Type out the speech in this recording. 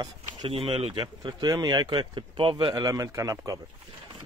Czyli my ludzie, traktujemy jajko jak typowy element kanapkowy.